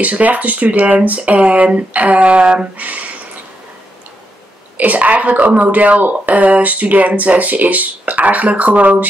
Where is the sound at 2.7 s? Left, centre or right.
Right.